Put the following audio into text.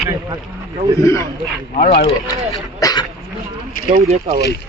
મારો આવ્યો. 1451.